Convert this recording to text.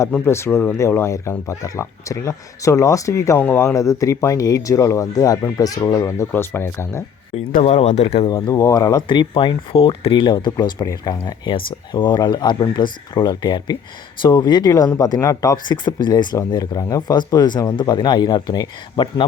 Urban plus rural வந்து எவ்வளோ வாங்கியிருக்காங்கன்னு பார்த்துடலாம், சரிங்களா? So last week அவங்க வாங்கினது 3.80ல் வந்து urban plus rural வந்து க்ளோஸ் பண்ணியிருக்காங்க. இந்த வாரம் வந்திருக்கிறது வந்து ஓவராலாக 3.43ல் வந்து க்ளோஸ் பண்ணியிருக்காங்க. Yes, overall urban plus rural TRP. So Vijay டிவியில் வந்து பார்த்திங்கன்னா டாப் 6 பிளேஸில் வந்து இருக்கிறாங்க. ஃபர்ஸ்ட் பொசிஷன் வந்து பார்த்திங்கன்னா ஐயனார் துணை. பட்.